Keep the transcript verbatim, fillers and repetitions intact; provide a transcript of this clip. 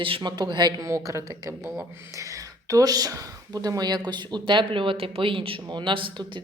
Шматок геть мокре таке було. Тож будемо якось утеплювати по-іншому. У нас тут.